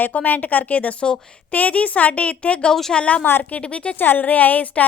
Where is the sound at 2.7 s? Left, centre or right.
Centre.